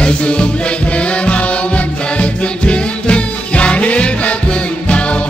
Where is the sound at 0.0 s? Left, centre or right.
Left.